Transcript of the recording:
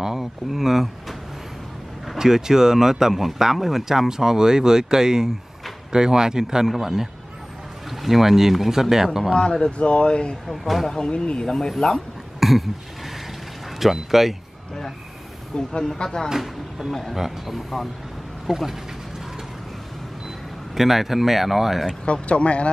Nó cũng chưa nói tầm khoảng 80% so với cây hoa trên thân các bạn nhé. Nhưng mà nhìn cũng rất đẹp các bạn. Hoa là được rồi, không có là hồng yên nghỉ là mệt lắm. Chuẩn cây. Đây này, cùng thân nó cắt ra, thân mẹ này, còn một con phúc này. Cái này thân mẹ nó rồi anh? Không, chậu mẹ nó.